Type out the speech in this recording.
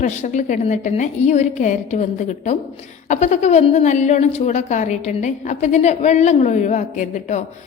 പ്രഷറിൽ കിടന്നിട്ട് തന്നെ ഈ ഒരു ക്യാരറ്റ് വെന്ത് കിട്ടും. അപ്പോൾ ഇതൊക്കെ വെന്ത് നല്ലോണം ചൂടൊക്കെ ആറിയിട്ടുണ്ട്. അപ്പോൾ ഇതിന്റെ വെള്ളങ്ങൾ ഒഴിവാക്കരുത് കേട്ടോ.